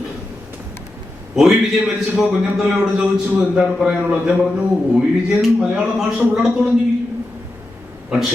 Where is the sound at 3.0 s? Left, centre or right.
Centre.